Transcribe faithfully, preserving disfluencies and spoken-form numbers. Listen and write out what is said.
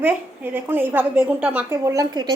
এই দেখুন, এইভাবে বেগুনটা মাকে বললাম কেটে।